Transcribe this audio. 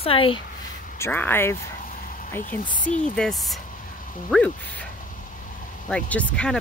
As I drive, I can see this roof, like just kind of